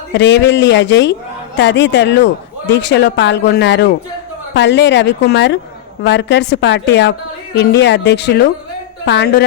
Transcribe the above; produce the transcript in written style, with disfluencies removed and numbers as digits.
రేవెల్లి అజయ్ తదితరులు దీక్షలో పాల్గొన్నారు. Palle Ravikumar, workers party of India అధ్యక్షులు పాండుర.